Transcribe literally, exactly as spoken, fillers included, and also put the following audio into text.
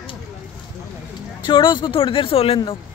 छोड़ो उसको, थोड़ी देर सो लेने दो।